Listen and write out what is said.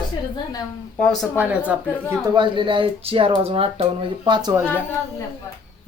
उशीर झाला. पावसा पाण्याचं आपलं. इथं वाजलेले आहे 4 वाजून 58, म्हणजे 5 वाजल्या. वाजल्या.